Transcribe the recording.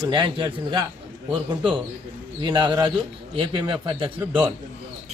న్యాయం చేయాల్సిందిగా కోరుకుంటూ వి నాగరాజు, ఏపీఎంఎఫ్ అధ్యక్షుడు, డోన్.